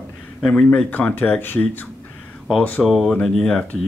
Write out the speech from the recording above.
And we made contact sheets also, and then you have to